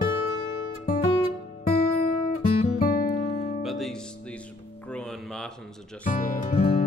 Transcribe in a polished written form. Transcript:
But these Gruen Martins are just the.